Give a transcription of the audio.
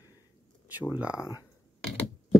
Chulada.